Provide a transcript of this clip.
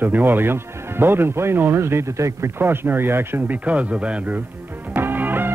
Of New Orleans, boat and plane owners need to take precautionary action because of Andrew.